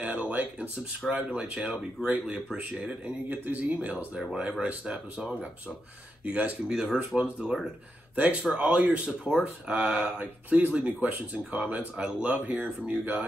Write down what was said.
And a like and subscribe to my channel. Be greatly appreciated. And you get these emails there whenever I snap a song up. So you guys can be the first ones to learn it. Thanks for all your support. Please leave me questions and comments. I love hearing from you guys.